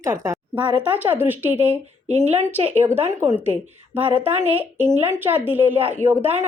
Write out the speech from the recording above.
करतात. भारताच्या दृष्टीने इंग्लंडचे योगदान कोणते? भारताने इंग्लंडच्या दिलेल्या योगदान.